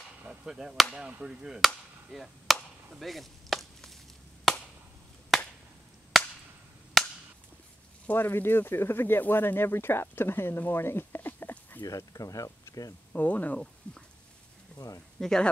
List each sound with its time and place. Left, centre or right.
0.2 s a sound: right
0.5 s speech: centre
2.0 s chop: centre
6.1 s chop: centre
8.1 s speech: left
11.8 s speech: left
13.1 s speech: left
15.1 s speech: centre